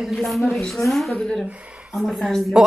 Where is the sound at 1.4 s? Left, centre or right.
Right.